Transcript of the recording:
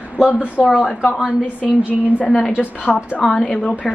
Love the floral. I've got on the same jeans, and then I just popped on a little pair